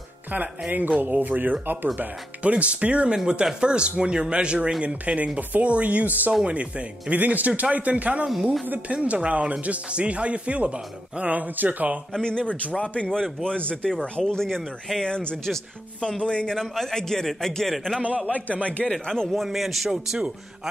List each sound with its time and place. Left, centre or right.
0.7 s speech: right
2.4 s speech: right
8.9 s speech: right
12.2 s a man's voice: centre
16.5 s a man's voice: centre
18.2 s a man's voice: left
18.9 s a man's voice: centre
19.3 s a man's voice: centre